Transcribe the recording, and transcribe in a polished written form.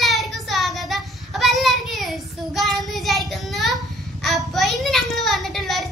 എല്ലാവർക്കും സ്വാഗതം. അപ്പൊ എല്ലാവർക്കും സുഖമാണെന്ന് വിചാരിക്കുന്നു. അപ്പൊ ഇന്ന് ഞങ്ങൾ വന്നിട്ടുള്ള ഒരു